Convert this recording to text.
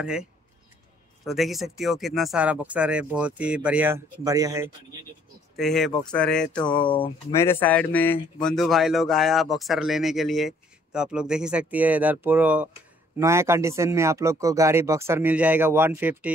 है। तो देख ही सकती हो कितना सारा बॉक्सर है, बहुत ही बढ़िया बढ़िया है। तो ये बॉक्सर है। तो मेरे साइड में बंधु भाई लोग आया बॉक्सर लेने के लिए। तो आप लोग देख ही सकती है इधर पूरा नया कंडीशन में आप लोग को गाड़ी बॉक्सर मिल जाएगा 150।